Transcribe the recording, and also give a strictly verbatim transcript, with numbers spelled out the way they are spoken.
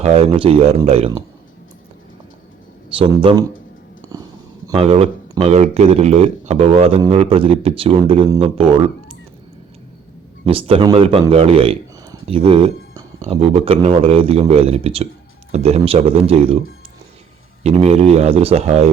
സഹായങ്ങൾ ചെയ്യാറുണ്ടായിരുന്നു. സ്വന്തം മകൾ മകൾക്കെതിരിൽ അപവാദങ്ങൾ പ്രചരിപ്പിച്ചു കൊണ്ടിരുന്നപ്പോൾ മിസ്തഹും അതിൽ പങ്കാളിയായി. ഇത് അബൂബക്കറിനെ വളരെയധികം വേദനിപ്പിച്ചു. അദ്ദേഹം ശപഥം ചെയ്തു, ഇനിമേലിൽ യാതൊരു സഹായവും.